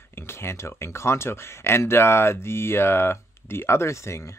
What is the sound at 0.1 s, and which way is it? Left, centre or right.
Speech, left.